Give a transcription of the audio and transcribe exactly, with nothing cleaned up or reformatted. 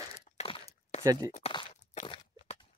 Jadi.